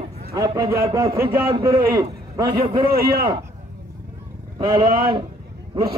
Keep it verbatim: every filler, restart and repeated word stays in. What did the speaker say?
ऐं पंजाहु रुपया सजाद बिरोही मुंहिंजो बिरोही आहे पहलवान।